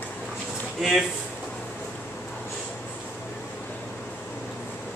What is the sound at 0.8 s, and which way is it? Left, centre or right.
Speech, centre.